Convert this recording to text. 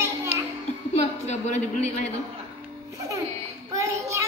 Mah, nggak boleh dibeli lah itu. Bolehnya.